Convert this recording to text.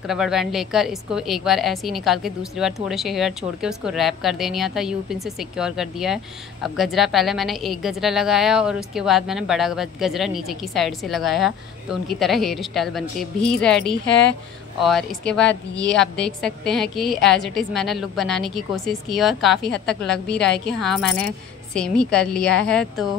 रबड़ बैंड लेकर इसको एक बार ऐसे ही निकाल के दूसरी बार थोड़े से हेयर छोड़ के उसको रैप कर देना था, you pin से सिक्योर कर दिया है। अब गजरा पहले मैंने एक गजरा लगाया और उसके बाद मैंने बड़ा गजरा नीचे की साइड से लगाया, तो उनकी तरह हेयर स्टाइल बन के भी रेडी है। और इसके बाद ये आप देख सकते हैं कि as it is मैंने लुक बनाने की कोशिश की और काफ़ी हद तक लग भी रहा है कि हाँ मैंने सेम ही कर लिया है। तो।